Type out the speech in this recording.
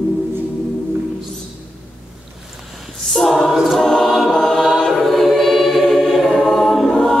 Sancta Maria.